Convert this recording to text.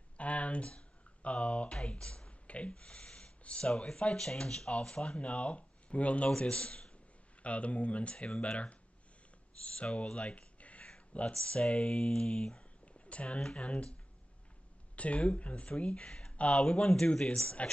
and 8. Okay, so if I change alpha now, we will notice the movement even better. So like, let's say 10 and 2 and 3. We won't do this.